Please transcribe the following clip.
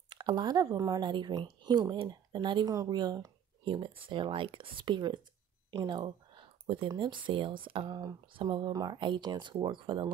A lot of them are not even human. They're not even real humans. They're like spirits, within themselves. Some of them are agents who work for the